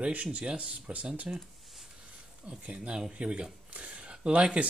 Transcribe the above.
Yes, press enter. Okay, now here we go. Like I